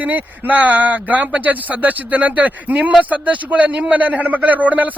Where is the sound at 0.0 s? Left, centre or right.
Right.